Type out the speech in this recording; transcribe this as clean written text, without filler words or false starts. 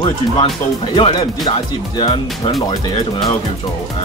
可以轉翻酥皮，因為咧唔知大家知唔知啊？喺內地咧仲有一個叫做。